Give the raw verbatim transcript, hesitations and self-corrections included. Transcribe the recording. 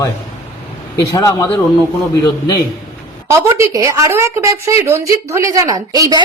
হয়। এছাড়া আমাদের অন্য কোনো বিরোধ নেই। অপরদিকে আরও এক ব্যবসায়ী রঞ্জিত ধলে জানান, এই।